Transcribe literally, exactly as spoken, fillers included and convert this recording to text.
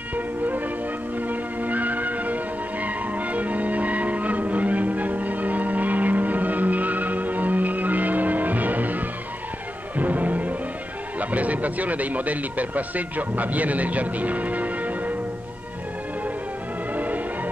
La presentazione dei modelli per passeggio avviene nel giardino.